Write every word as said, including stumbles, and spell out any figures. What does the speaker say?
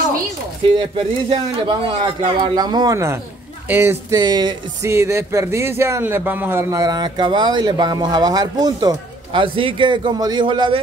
Si desperdician, les vamos a clavar la mona. Este, si desperdician, les vamos a dar una gran acabada y les vamos a bajar puntos. Así que, como dijo la B.